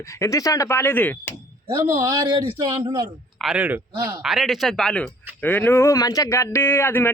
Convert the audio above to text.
ఎంత ఇస్తా అంట పాలు ఇది? ఏమో 6-7 ఇస్తా అంటున్నారు. 6-7. 6-7 ఇస్తుంది పాలు. నువ్వు మంచిగా గడ్డి అది.